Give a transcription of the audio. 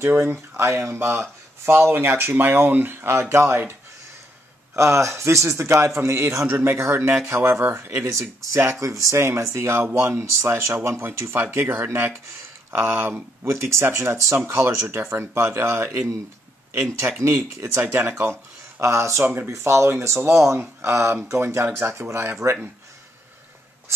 Doing. I am following actually my own guide. This is the guide from the 800 megahertz neck. However, it is exactly the same as the 1/1.25 gigahertz neck, with the exception that some colors are different, but in technique it's identical. So I'm going to be following this along, going down exactly what I have written.